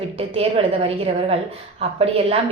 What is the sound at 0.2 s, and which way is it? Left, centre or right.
A woman's voice, right.